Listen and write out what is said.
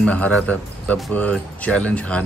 में हारा था, तब चैलेंज हारने।